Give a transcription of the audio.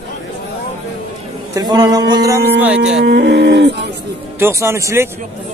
Telefon raqam qoldiramizmi aka? 93lik.